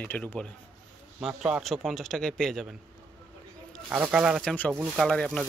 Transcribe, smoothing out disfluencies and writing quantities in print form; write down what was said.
এটার উপরে মাত্র 850 টাকায় পেয়ে যাবেন। আরও কালার আছে, আমি সবগুলো কালারই আপনাদের।